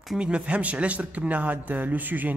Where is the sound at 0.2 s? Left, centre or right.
Right.